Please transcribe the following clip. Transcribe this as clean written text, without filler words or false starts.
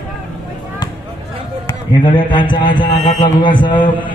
Kita lihat ancang-ancang akan melakukan serve.